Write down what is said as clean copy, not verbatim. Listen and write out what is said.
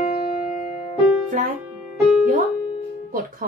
Flat ยก กดคอ